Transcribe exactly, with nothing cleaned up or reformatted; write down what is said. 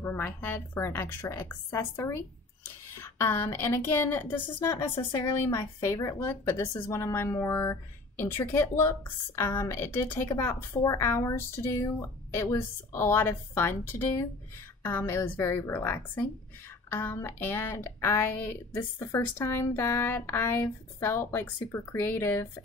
Over my head for an extra accessory. Um, and again, this is not necessarily my favorite look, but this is one of my more intricate looks. Um, it did take about four hours to do. It was a lot of fun to do. Um, it was very relaxing. Um, and I, this is the first time that I've felt like super creative.